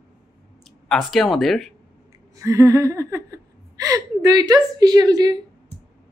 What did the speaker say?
আজকে আমাদের দুইটা স্পেশাল ডে।